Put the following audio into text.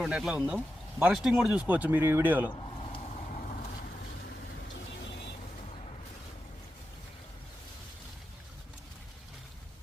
ఎట్లా ఉందో బరస్టింగ్ కూడా చూసుకోవచ్చు మీరు ఈ వీడియోలో.